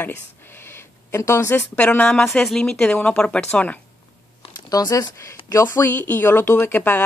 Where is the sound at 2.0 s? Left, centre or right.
Centre.